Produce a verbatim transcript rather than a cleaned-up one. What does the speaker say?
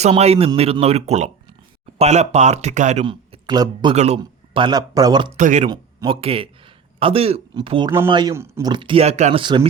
മായി നിന്നിരുന്ന ഒരു കുളം. പല പാർട്ടിക്കാരും ക്ലബ്ബുകളും പല പ്രവർത്തകരും ഒക്കെ അത് പൂർണ്ണമായും വൃത്തിയാക്കാൻ ശ്രമി.